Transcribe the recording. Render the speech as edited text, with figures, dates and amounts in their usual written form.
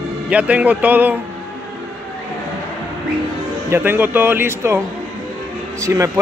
Ya tengo todo. Ya tengo todo listo. Si me puede.